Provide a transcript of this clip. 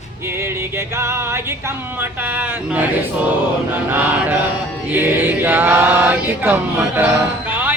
ಏಳಿಗೆಗಾಗಿ ಕಮ್ಮಟ. ನಡೆಸೋಣ ನಾಡ, ಏಳಿಗಾಗಿ ಕಮ್ಮಟ.